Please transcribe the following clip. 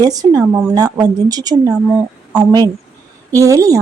యేసునామమున వందించుచున్నాము. ఆమేన్. ఏలియా.